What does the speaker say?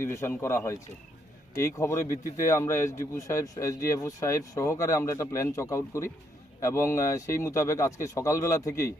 পরিবেশন করা হয়েছে। এই খবরের ভিত্তিতে আমরা এসডিএফও সাহেব সহকারে আমরা একটা plan chalk out করি এবং সেই মোতাবেক আজকে সকালবেলা থেকেই।